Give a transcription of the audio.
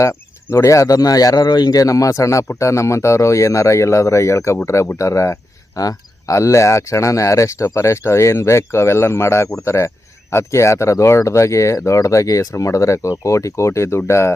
ನೋಡಿ, ಅದನ್ನು ಯಾರು ಹಿಂಗೆ ನಮ್ಮ ಸಣ್ಣ ಪುಟ್ಟ ನಮ್ಮಂಥವ್ರು ಏನಾರ ಎಲ್ಲಾದ್ರ ಹೇಳ್ಕೊಬಿಟ್ರೆ ಬಿಟ್ಟಾರ, ಅಲ್ಲೇ ಆ ಕ್ಷಣನೇ ಅರೆಸ್ಟ್ ಪರೆಸ್ಟ್ ಏನು ಬೇಕು ಅವೆಲ್ಲ ಮಾಡಾಕ್ಬಿಡ್ತಾರೆ. ಅದಕ್ಕೆ ಆ ಥರ ದೊಡ್ಡದಾಗಿ ದೊಡ್ಡದಾಗಿ ಹೆಸ್ರು ಮಾಡಿದ್ರೆ ಕೋಟಿ ಕೋಟಿ ದುಡ್ಡ.